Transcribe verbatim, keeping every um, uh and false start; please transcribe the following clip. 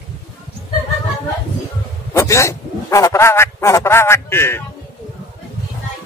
Mapiya.